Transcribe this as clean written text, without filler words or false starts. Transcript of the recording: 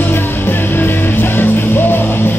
I've been many times before.